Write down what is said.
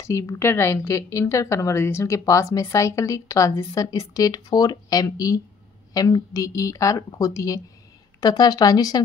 3 butadiene के इंटरकन्वर्जेशन के पास में cyclic transition state 4 MDER होती है तथा ट्रांजिशन।